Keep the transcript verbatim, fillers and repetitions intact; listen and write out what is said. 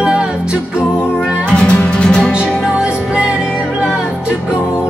Love to go round. Don't you know there's plenty of love to go